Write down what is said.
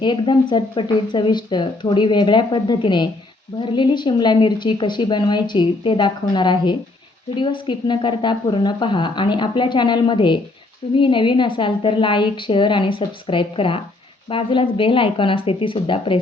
एकदम चटपटीत, चविष्ट, थोडी वेगळ्या पद्धतीने भरलेली शिमला मिरची कशी बनवायची ते दाखवणार आहे. व्हिडिओ स्किप न करता पूर्ण पहा आणि आपल्या चॅनलमध्ये तुम्ही नवीन असाल तर लाईक, शेअर आणि सबस्क्राईब करा. बाजूलाच बेल आयकॉन असते, तीसुद्धा प्रेस.